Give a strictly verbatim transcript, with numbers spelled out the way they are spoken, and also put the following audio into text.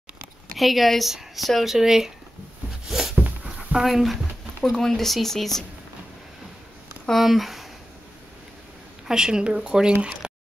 Hey guys, so today I'm we're going to Cece's. Um, I shouldn't be recording.